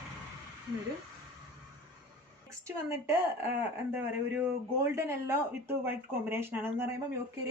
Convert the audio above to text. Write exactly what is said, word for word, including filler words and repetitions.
വരും. നെക്സ്റ്റ് വന്നിട്ട് എന്താ പറയുക, ഒരു golden yellow with white combination ആണ്. എന്ന് പറയുമ്പോൾ യോക്ക്.